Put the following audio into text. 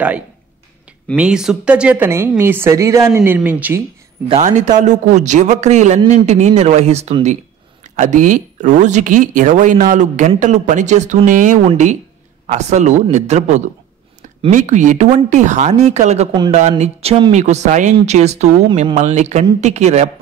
మీ సుప్తచేతనే మీ శరీరాన్ని నిర్మించి దాని తాలూకు జీవక్రియలన్నింటినీ నిర్వహిస్తుంది. అది రోజుకి 24 గంటలు పనిచేస్తూనే ఉండి అసలు నిద్రపోదు. మీకు ఎటువంటి హాని కలగకుండా నిత్యం మీకు సాయం చేస్తూ మిమ్మల్ని కంటికి రెప్ప.